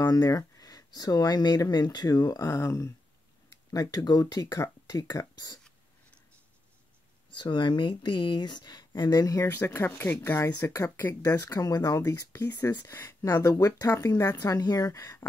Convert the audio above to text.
On there. So I made them into like to-go teacups. So I made these, and then here's the cupcake, guys. The cupcake does come with all these pieces. Now the whipped topping that's on here,